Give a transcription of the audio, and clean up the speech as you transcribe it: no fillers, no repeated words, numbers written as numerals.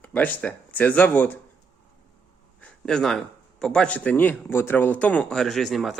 Бачите, це завод. Не знаю, побачите, ні, бо треба було в тому гаражі знімати.